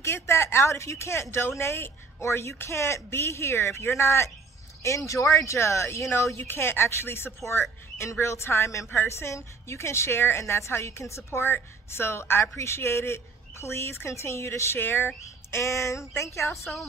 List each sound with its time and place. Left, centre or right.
0.0 s speech: left
4.8 s speech: left
6.3 s speech: left
14.8 s speech: left
15.6 s speech: left